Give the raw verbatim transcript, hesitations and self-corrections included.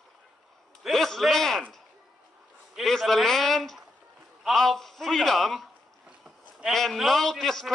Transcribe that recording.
This land is the land of freedom and no discrimination.